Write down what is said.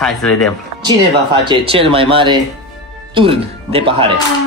Hai să vedem. Cine va face cel mai mare turn de pahare?